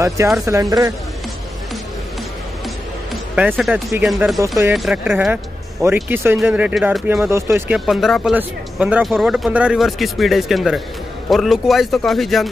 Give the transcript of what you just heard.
4 cylinder 65 HP के अंदर दोस्तों ये ट्रैक्टर है और 2100 engine rated RPM है दोस्तों इसके। 15 plus 15 forward 15 reverse की स्पीड है इसके अंदर। और लुक वाइज तो काफ़ी जानदार।